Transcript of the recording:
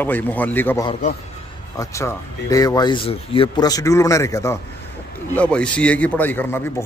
भाई मोहाली का बाहर का। अच्छा, डे वाइज ये पूरा शेड्यूल बना रखा था। ला भाई, सीए की पढ़ाई करना भी बहुत।